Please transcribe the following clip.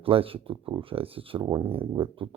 Плечі тут, виходить, червоні, якби тут.